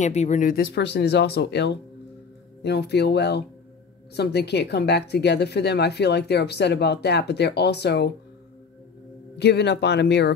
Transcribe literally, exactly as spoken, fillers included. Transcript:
Can't be renewed. This person is also ill. They don't feel well. Something can't come back together for them. I feel like they're upset about that, but they're also giving up on a miracle.